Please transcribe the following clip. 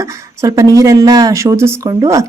ಸ್ವಲ್ಪ ನೀರೆಲ್ಲ ಶೋಧಿಸ್ಕೊಂಡು.